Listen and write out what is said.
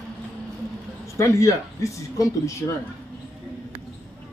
Stand here. This is come to the shrine.